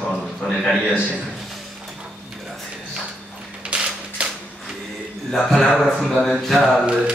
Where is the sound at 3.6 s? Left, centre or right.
Right.